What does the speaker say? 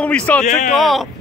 We saw took off.